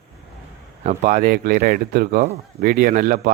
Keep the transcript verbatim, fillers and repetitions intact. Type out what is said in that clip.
பாதையை கிளியராக எடுத்திருக்கோம். வீடியோ நல்லா பா.